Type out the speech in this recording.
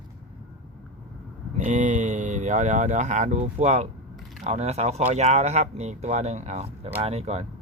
นี่เดี๋ยวหาดูพวก เอาไดโนเสาร์คอยาวนะครับ นี่อีกตัวหนึ่งเอาแต่ว่านี่ก่อน